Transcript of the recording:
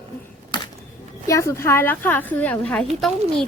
อย่างสุดท้ายแล้วค่ะ คืออย่างสุดท้ายที่ต้องมี